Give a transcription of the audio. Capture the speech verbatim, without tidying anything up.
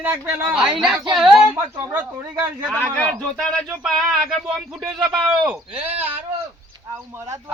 નાખ પેલો. ભાઈ નાખ છે, હે. ગામમાં ચોપડો તોડી કાઢશે તમારો. આગળ જોતા રહેજો પા, આગળ બોમ્બ ફૂટ્યો છે પાહો. એ હારો. આવું મરાતું.